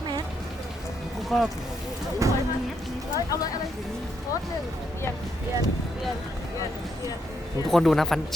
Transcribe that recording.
ทุกคนดูนะฟัน